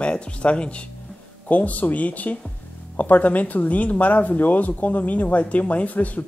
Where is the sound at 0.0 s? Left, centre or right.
Left.